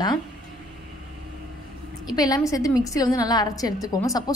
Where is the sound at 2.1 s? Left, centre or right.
Centre.